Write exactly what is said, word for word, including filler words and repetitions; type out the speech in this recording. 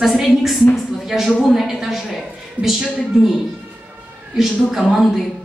Посредник смыслов, я живу на этаже, без счета дней, и жду команды.